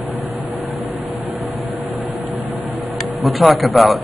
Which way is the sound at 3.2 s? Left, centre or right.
Centre.